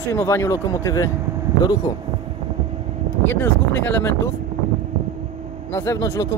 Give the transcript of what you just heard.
Przyjmowaniu lokomotywy do ruchu. Jednym z głównych elementów na zewnątrz lokomotywy.